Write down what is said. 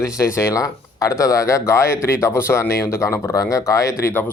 பிரதிஷ்டை செய்யலாம். அடுத்ததாக காயத்ரி தபசு அன்னை வந்து காணப்படுறாங்க. காயத்ரி தபசு.